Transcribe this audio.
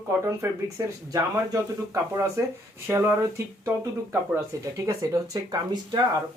Cotton ফেব্রিক্সের জামার যতটুকু কাপড় আছে সালোয়ারও ঠিক ততটুকু কাপড় আছে এটা, ঠিক আছে। এটা হচ্ছে কামিজটা আর